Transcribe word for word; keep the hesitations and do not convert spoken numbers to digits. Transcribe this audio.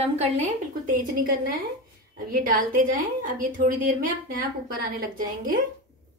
कर लें, बिल्कुल तेज नहीं करना है। अब ये डालते जाएं। अब ये थोड़ी देर में अपने आप ऊपर आने लग जाएंगे।